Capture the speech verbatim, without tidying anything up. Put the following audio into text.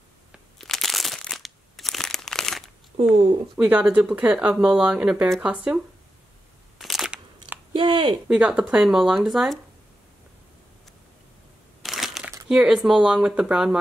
Ooh, we got a duplicate of Molong in a bear costume. Yay! We got the plain Molong design. Here is Molong with the brown mark.